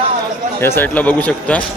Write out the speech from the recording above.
या साईडला बघू शकता.